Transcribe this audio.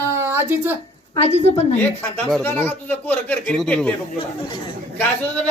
आजीचं? आजीचं पण नाही. एक खानदान सुद्धा नका तुझं कोर कर तुझं तुझं बघ. काय सुद्धा.